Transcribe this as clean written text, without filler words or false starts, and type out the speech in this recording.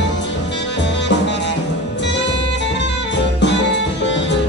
(no speech)